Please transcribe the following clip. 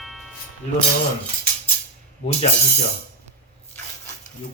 이거는 뭔지 아시죠?